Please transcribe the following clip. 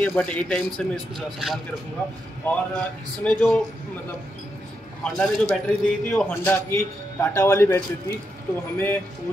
है, बट ये टाइम से मैं इसको संभाल के रखूँगा। और इसमें जो मतलब होंडा ने जो बैटरी दी थी वो होंडा की टाटा वाली बैटरी थी, तो हमें वो।